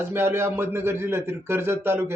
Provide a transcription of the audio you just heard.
आज मी आलो अहमदनगर जिल्ह्यातील कर्जत तालुक्यात.